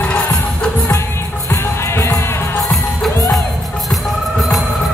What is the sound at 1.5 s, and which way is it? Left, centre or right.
Music, left.